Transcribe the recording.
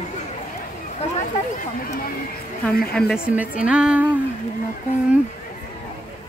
ኣብ መሐንበሲ መፂና ኣለናኩም።